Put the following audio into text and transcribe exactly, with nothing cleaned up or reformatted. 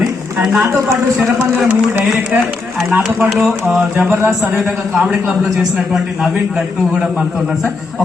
And నాతో పాటు శరపంజర movie director and నాతో పాటు ఆ, జబర్దస్త్, అదేవిధంగా కామెడీ క్లబ్ లో చేసినటువంటి నవీన్ గట్టు కూడా మనతో ఉన్నారు సార్.